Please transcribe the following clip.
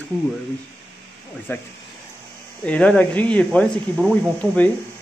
Trous, oui, exact. Et là, la grille, le problème, c'est que les boulons, ils vont tomber.